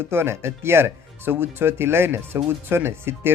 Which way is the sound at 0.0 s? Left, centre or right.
Right.